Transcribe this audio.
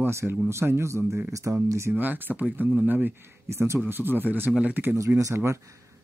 Hace algunos años, donde estaban diciendo, ah, está proyectando una nave y están sobre nosotros la Federación Galáctica y nos viene a salvar.